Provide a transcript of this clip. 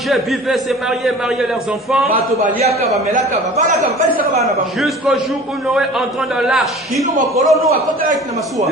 Buvaient, se mariaient, mariaient leurs enfants. Bato baliaka, bamelaka, babalaka, babalisaka bana na bango. Jusqu'au jour où Noé entra dans l'arche. Kino mokolo Noa akotaki na masuwa.